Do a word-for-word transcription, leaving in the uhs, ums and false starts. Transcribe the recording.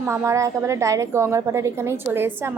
মামারা একেবারে ডাইরেক্ট গঙ্গার পাড়ের এখানেই চলে এসেছে।